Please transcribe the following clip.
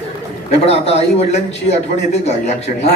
नाही, पण आता आई वडिलांची आठवण येते का या क्षणी?